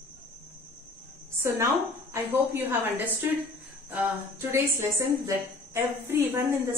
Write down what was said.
So now I hope you have understood today's lesson, that everyone in the